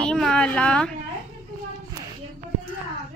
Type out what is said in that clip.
माला।